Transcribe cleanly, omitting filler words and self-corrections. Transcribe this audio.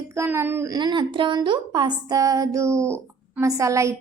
ನನ್ನ ಹತ್ರ ಒಂದು ಪಾಸ್ತಾದು ಮಸಾಲ ಇತ್ತು.